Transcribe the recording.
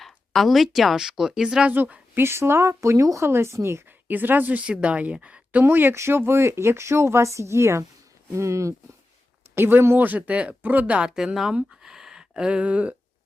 Але тяжко. І зразу пішла, понюхала сніг і зразу сідає. Тому, якщо у вас є і ви можете продати нам.